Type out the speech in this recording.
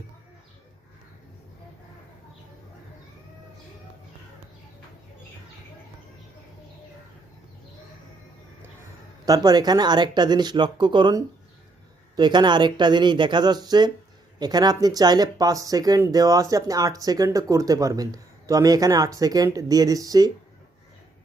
তারপর এখানে আরেকটা জিনিস লক্ষ্য করুন। তো এখানে আরেকটা জিনিস দেখা যাচ্ছে, এখানে আপনি চাইলে 5 সেকেন্ড দেওয়া আছে, আপনি 8 সেকেন্ডও করতে পারবেন। তো আমি এখানে 8 সেকেন্ড দিয়ে দিচ্ছি।